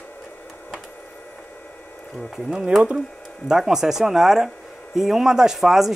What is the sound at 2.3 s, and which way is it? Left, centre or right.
Speech, centre.